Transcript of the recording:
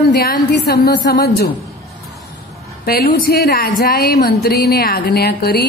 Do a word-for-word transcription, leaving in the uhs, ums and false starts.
ધ્યાનથી સમજજો. પહેલું છે, રાજાએ મંત્રીને આજ્ઞા કરી.